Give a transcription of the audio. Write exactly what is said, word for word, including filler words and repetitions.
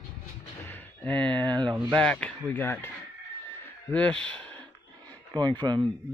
And on the back we got this going from